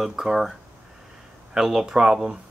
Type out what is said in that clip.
Club car. Had a little problem.